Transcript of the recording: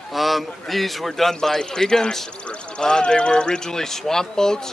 These were done by Higgins. They were originally swamp boats.